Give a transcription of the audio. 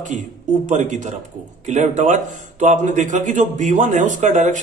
की ऊपर की तरफ को। क्लियर बेटा बात? तो आपने देखा कि जो B1 है उसका डायरेक्शन।